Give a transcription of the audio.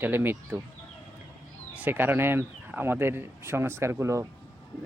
মৃত্যু। সে কারণে আমাদের সংস্কারগুলো।